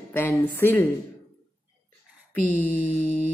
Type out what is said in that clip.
Pencil. P.